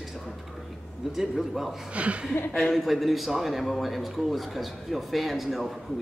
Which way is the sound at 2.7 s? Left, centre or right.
Centre.